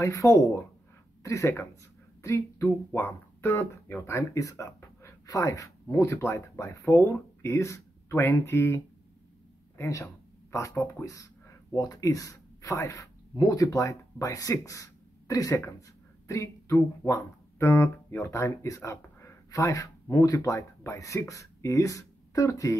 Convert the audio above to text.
By 4. 3 seconds. 3, 2, 1. Third, your time is up. 5 multiplied by 4 is 20. Attention, fast pop quiz. What is 5 multiplied by 6? 3 seconds. 3, 2, 1. Third, your time is up. 5 multiplied by 6 is 30.